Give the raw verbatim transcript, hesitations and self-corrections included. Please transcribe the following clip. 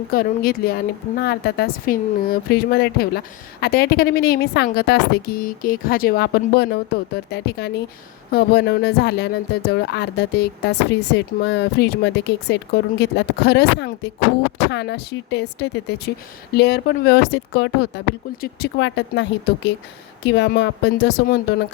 करून घेतली आणि पुन्हा अर्धा तास फिन फ्रीजमध्ये ठेवला. आता या ठिकाणी मी नेहमी सांगत असते की केक हा जेव्हा आपण बनवतो तर त्या ठिकाणी बनवणं झाल्यानंतर जवळ अर्धा ते एक तास फ्रीज सेट म फ्रीजमध्ये केक सेट करून घेतला तर खरं सांगते खूप छान अशी टेस्ट येते त्याची. लेअर पण व्यवस्थित कट होता, बिलकुल चिकचिक वाटत नाही तो केक. किंवा मग आपण जसं म्हणतो ना.